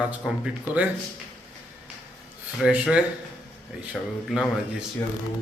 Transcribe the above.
কাজ কমপ্লিট করে ফ্রেশ হয়ে এই সবে উঠলাম। আজ বাবু।